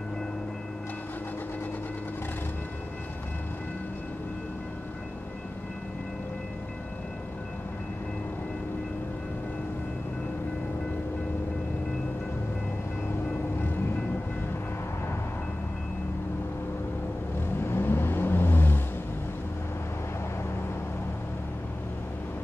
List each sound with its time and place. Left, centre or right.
17.6 s vehicle: left